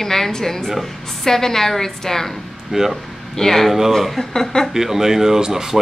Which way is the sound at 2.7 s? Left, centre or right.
Centre.